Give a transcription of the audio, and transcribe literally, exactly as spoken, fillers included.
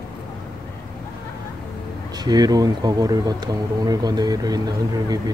지혜로운 과거를 바탕으로 오늘과 내일을 잇는 한 줄기 빛.